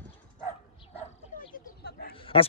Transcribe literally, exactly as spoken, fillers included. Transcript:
А